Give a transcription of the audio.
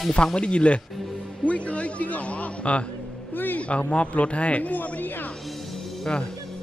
กูฟังไม่ได้ยินเลย อุ้ยเนยจริงเหรอ เออ เฮ้ย เอามอบรถให้ มันมั่วปะเนี่ย ก็